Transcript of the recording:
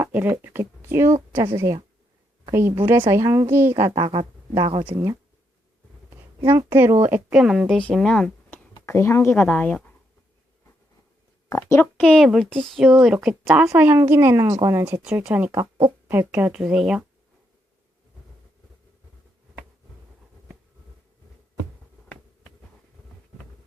얘를 이렇게 쭉 짜주세요. 이 물에서 향기가 나거든요. 이 상태로 액괴 만드시면 그 향기가 나요. 그러니까 이렇게 물티슈 이렇게 짜서 향기 내는 거는 제 출처니까 꼭 밝혀주세요.